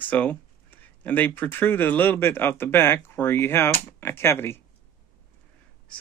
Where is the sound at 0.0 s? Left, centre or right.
Left.